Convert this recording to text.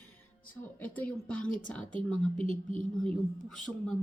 So, ito yung pangit sa ating mga Pilipino, yung pusong.